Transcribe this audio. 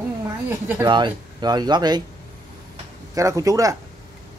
Rồi, rồi gót đi. Cái đó của chú đó.